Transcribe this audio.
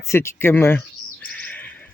км.